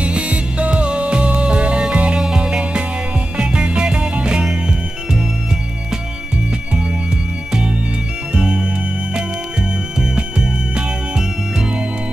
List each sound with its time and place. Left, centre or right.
0.0 s music: right
8.4 s music: centre
9.9 s music: centre